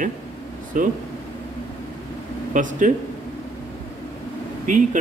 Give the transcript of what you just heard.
So first B.